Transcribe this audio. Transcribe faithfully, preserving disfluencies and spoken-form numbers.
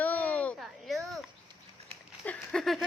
ลูก สอนลูก